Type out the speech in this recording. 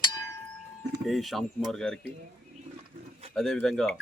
K Shyam Kumar గారికి, అదేవిధంగా.